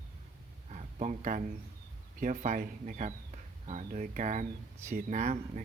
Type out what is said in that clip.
ป้องกันเพลี้ยไฟนะครับ โดยการฉีดน้ำนะ